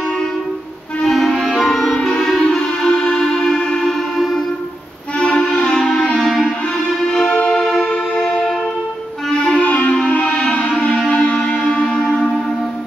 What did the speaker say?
(no speech)